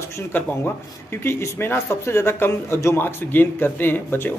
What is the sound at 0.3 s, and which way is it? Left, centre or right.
Speech, left.